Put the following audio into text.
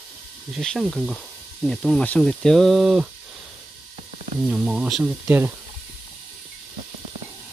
Sẽ sang cần có nhà tôi mà sang thì tiêu nhỏ mỏ nó sang thì tiêu.